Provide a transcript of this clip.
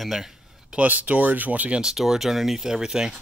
In there. Plus storage, once again, storage underneath everything.